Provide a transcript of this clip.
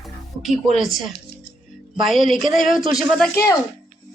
কি করেছে, বাইরে রেখে দেয় এভাবে তুলসী পাতা কেউ?